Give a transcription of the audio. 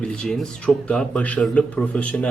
Çok daha başarılı, profesyonel.